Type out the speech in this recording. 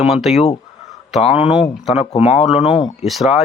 తానును తన కుమారులను.